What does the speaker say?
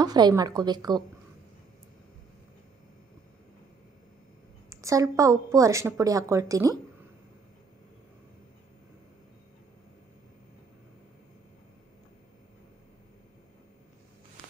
Fry ಮಾಡ್ಕೋಬೇಕು. ಸ್ವಲ್ಪ ಉಪ್ಪು, ಅರಶಿನ ಪುಡಿ ಹಾಕ್ಕೊಳ್ತೀನಿ.